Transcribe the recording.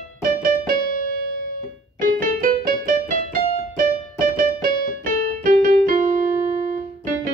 (no speech)